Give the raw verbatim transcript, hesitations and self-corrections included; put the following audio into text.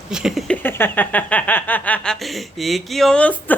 এ কি অবস্থা?